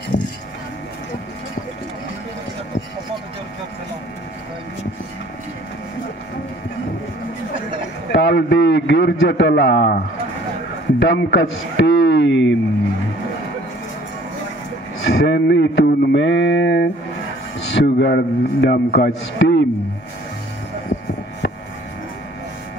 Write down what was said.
Taldi Girjatola Damkach team sen itun me Sugar Damkach team.